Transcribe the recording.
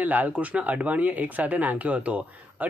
લાલકૃષ્ણ અડવાણીએ એકસાથે નાખ્યો હતો.